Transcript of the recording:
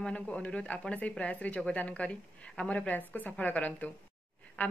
ମାନଙ୍କୁ ଅନୁରୋଧ, ଆପଣ ସେହି ପ୍ରୟାସରେ ଯୋଗଦାନ କରି ଆମର ପ୍ରୟାସକୁ ସଫଳ କରନ୍ତୁ।